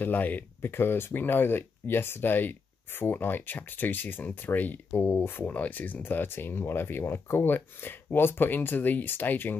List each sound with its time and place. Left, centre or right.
0.0 s speech: left